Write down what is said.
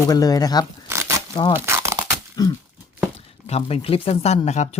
กันเลยนะครับ ก็ ทำเป็นคลิปสั้นๆนะครับ